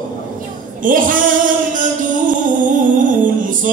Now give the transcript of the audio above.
محمد.